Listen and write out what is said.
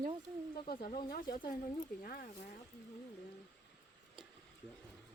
Nyob xwb, koj xav hlau nyob xyov txog hlau nyuj pem nyab.